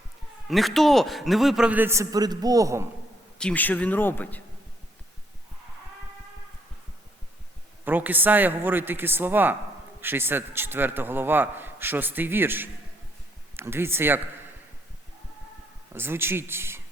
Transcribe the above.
Ніхто не виправдається перед Богом тим, що він робить. Пророк Ісая говорить такі слова, 64 глава, 6 вірш. Дивіться, як звучить.